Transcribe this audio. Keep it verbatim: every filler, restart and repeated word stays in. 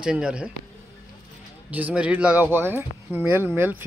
Changer है जिसमें read लगा हुआ है, मेल मेल।